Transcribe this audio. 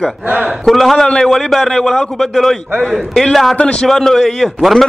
Kula hadalnay wali baarnay wal halku bedeloy ilaa hatan shibanoo eeye. War.